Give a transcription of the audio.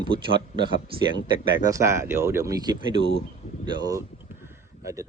Input ช็อตนะครับ เสียงแตกๆซ่าๆเดี๋ยวมีคลิปให้ดู เดี๋ยว อาจจะ